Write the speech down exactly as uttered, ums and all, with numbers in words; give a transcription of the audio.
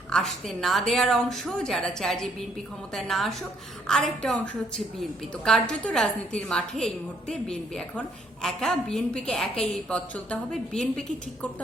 আসতে না দেওয়ার অংশ, যারা চায় যে বিএনপি ক্ষমতায় না আসুক, আরেকটা অংশ হচ্ছে বিএনপি। তো কার্যত রাজনীতির মাঠে এই মুহূর্তে বিএনপি এখন একা, বিএনপিকে একাই এই পথ চলতে হবে, বিএনপিকে ঠিক করতে।